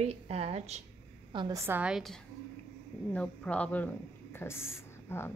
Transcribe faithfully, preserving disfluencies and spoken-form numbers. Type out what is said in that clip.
Edge on the side, no problem, 'cause um,